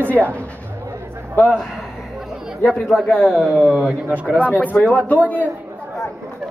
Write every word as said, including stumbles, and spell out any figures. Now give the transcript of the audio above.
Друзья, я предлагаю немножко размять свои ладони.